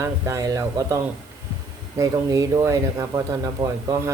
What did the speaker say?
ร่างกายเราก็ต้อง ในตรงนี้ด้วยนะคะเพราะธนพรก็